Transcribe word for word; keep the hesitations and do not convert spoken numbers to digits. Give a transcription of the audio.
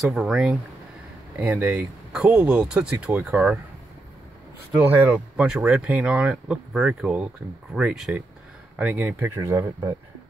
Silver ring and a cool little Tootsie toy car. Still had a bunch of red paint on it. Looked very cool. Looks in great shape. I didn't get any pictures of it, but.